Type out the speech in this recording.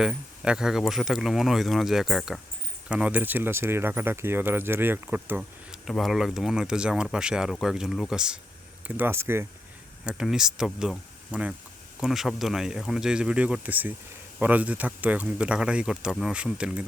একা একা বসে থাকলে মনে হইতো না যে একা একা, কারণ ওদের চিল্লাচিল্লি ডাকাডাকি, ওরা যে রিয়াক্ট করতো এটা ভালো লাগতো, মনে হইতো যে আমার পাশে আরও কয়েকজন লোক আছে। কিন্তু আজকে একটা নিস্তব্ধ, মানে কোনো শব্দ নাই। এখন যে যে ভিডিও করতেছি, ওরা যদি থাকতো এখন কিন্তু ডাকাডাকি করতো, আপনারা শুনতেন। কিন্তু।